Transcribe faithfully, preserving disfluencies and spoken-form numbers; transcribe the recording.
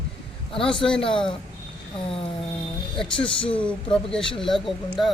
అనవసరమైన excess propagation లేకోకుండా.